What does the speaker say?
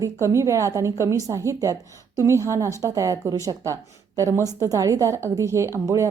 कमी वेळात आणि कमी साहित्यात तुम्ही हा नाश्ता तयार करू शकता. तर मस्त जाळीदार अगदी हे आंबोळे.